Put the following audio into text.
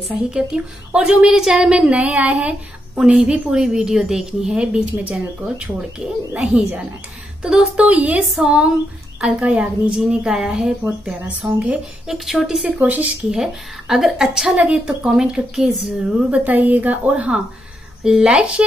ही कहती हूँ। और जो मेरे चैनल में नए आए हैं उन्हें भी पूरी वीडियो देखनी है, बीच में चैनल को छोड़ के नहीं जाना है। तो दोस्तों ये सॉन्ग अलका याग्निक जी ने गाया है, बहुत प्यारा सॉन्ग है, एक छोटी सी कोशिश की है। अगर अच्छा लगे तो कमेंट करके जरूर बताइएगा और हाँ, लाइक शेयर।